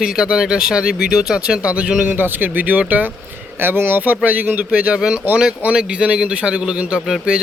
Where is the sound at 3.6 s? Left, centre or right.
Right.